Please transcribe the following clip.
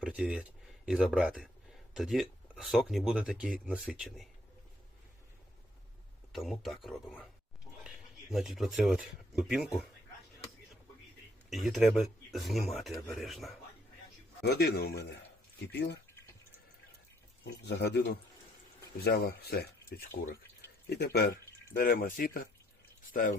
Протереть і забрати. Тоді сок не буде такий насичений. Тому так робимо. Значить, оце от пінку, її треба знімати обережно. Годину у мене кипіла. За годину взяла все під шкурок. І тепер беремо сіто, ставимо.